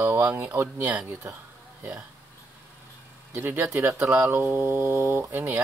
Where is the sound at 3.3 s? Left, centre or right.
Right.